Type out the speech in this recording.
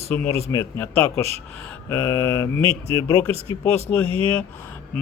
Суму розмитнення. Також брокерські послуги.